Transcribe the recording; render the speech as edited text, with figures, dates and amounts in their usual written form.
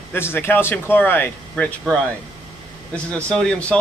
This is a calcium chloride rich brine. This is a sodium